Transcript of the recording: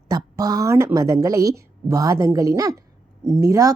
தப்பான மதங்களை வாதங்களினால்.